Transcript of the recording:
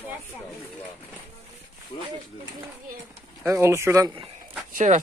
He, onu şuradan şey ver.